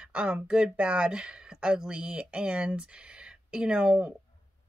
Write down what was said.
Good, bad, ugly. And, you know,